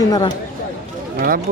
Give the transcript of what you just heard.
Nara.